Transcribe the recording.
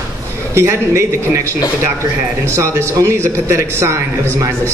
He hadn't made the connection that the doctor had and saw this only as a pathetic sign of his mindless